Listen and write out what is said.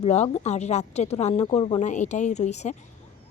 Blog. আর রাত্রে তো রান্না করব না, এটাই রইছে।